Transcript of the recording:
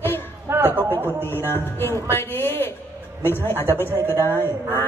แต่ต้องเป็นคนดีนะ จริงไม่ดี ไม่ใช่อาจจะไม่ใช่ก็ได้